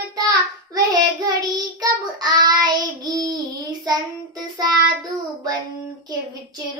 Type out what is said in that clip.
था वह घड़ी कब आएगी, संत साधु बन के विचरूं।